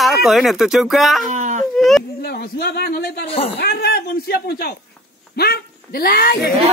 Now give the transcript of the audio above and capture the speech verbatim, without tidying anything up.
আর কই না তো চৌকা। हसुआ बान हले पारबे। अरे बंसिया पहुंचाओ मार। दिलाई।